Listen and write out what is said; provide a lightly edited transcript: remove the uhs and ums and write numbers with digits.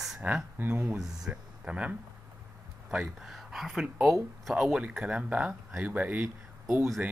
ها، nose، تمام. طيب حرف ال O في أول الكلام بقى هيبقى إيه؟ O زي.